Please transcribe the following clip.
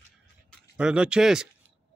Buenas noches.